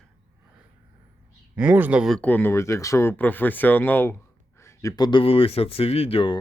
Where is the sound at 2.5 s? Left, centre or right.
Left.